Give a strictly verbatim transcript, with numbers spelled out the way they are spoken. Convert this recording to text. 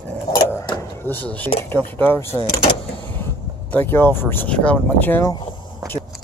And uh, this is Shade Tree Dumpster Diver saying thank y'all for subscribing to my channel.